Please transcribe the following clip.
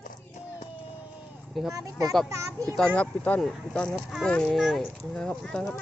นี่ครับผมกับพี่ต้นครับพี่ต้นพี่ต้นครับนี่พี่ต้นครับพี่ต้นครับ